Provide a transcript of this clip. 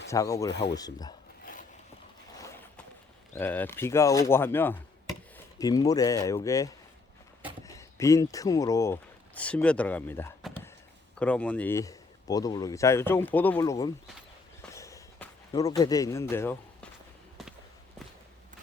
작업을 하고 있습니다. 비가 오고 하면 빗물에 요게 빈 틈으로 스며 들어갑니다. 그러면 이 보도블록이, 자, 이쪽은 보도블록은 요렇게 돼 있는데요.